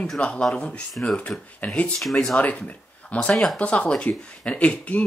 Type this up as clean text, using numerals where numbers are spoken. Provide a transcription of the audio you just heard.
Günahlarının üstünü örtür. Yəni heç kimə izhar etmir. Amma sən yadda saxla ki, yəni etdiyin